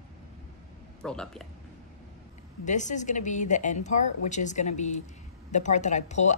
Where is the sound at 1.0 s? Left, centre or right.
Centre.